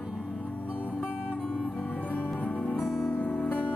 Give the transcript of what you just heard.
(no speech)